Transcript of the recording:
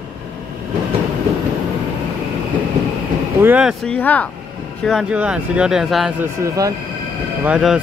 5月11号，7段9段16点34分，我们这。